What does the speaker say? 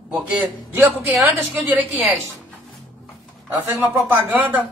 Porque diga com quem andas que eu direi quem és. Ela fez uma propaganda.